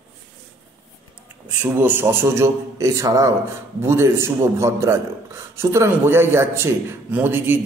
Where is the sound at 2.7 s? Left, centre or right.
Right.